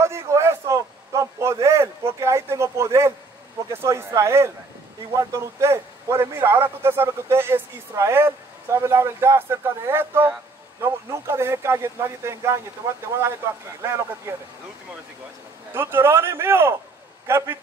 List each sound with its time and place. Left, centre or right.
0.0 s a sound: right
3.7 s a man's voice: right
13.8 s a man's voice: right
15.7 s a man's voice: right